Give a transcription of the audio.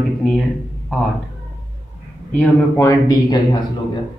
कितनी है? 8। ये हमें पॉइंट डी के लिए हासिल हो गया।